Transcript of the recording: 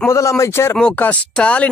முதலமைச்சர் மு.க. ஸ்டாலின்.